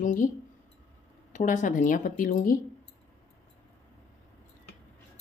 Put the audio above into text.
लूँगी, थोड़ा सा धनिया पत्ती लूँगी।